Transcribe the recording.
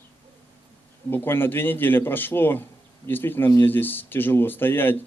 Буквально 2 недели прошло, действительно мне здесь тяжело стоять.